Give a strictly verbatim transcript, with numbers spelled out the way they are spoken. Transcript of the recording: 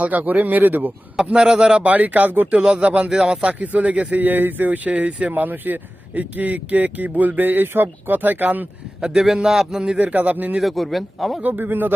হালকা করে মেরে দেবো। আপনারা যারা বাড়ি কাজ করতে লজ্জা পান যে আমার চাকরি চলে গেছে, এ হয়েছে, ওই সে হয়েছে, মানুষে এই কি কে কি বলবে, এইসব কথায় কান দেবেন না। আপনার নিজের কাজ আপনি নিজে করবেন। আমাকেও বিভিন্ন।